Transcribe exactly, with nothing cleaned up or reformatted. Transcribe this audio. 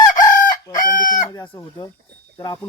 कंडिशनमध्ये असं होतं. तर आपण.